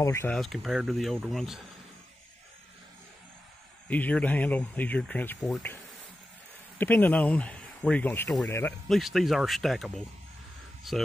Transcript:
Size compared to the older ones. Easier to handle, easier to transport, depending on where you're going to store it at. At least these are stackable. So.